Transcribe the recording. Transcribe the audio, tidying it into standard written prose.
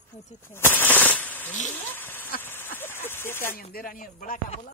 જેઠાણીઓ દેરાણીઓ બડાકા બોલા.